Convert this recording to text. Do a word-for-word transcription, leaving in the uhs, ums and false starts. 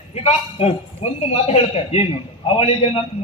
ಈಗ ಒಂದು ಮಾತು ಹೇಳ್ತೇನೆ. ಏನು? ಅವಳಿಗೆ ನನ್ನ.